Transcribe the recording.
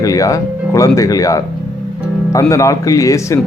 யார், குழந்தைகள் யார்? அந்த நாட்களில் இயேசுவின்